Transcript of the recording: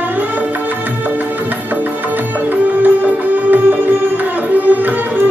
(no speech)